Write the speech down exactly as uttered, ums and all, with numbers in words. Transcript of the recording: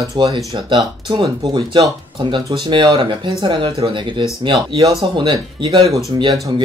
좋아해 주셨다. 투문 보고 있죠? 건강 조심해요 라며 팬사랑을 드러내기도 했으며, 이어 서호는 이갈고 준비한 정규